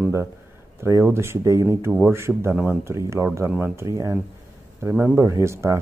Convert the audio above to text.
On the Trayodashi day, you need to worship Dhanvantari, Lord Dhanvantari, and remember his past